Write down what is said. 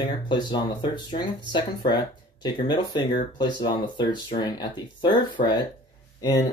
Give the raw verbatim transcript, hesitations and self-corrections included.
Finger, place it on the third string at the second fret. Take your middle finger, place it on the third string at the third fret, and